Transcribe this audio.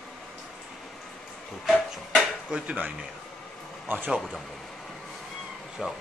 トトちゃん。書いてないね。あ、シャーコちゃんかも。シャーコ。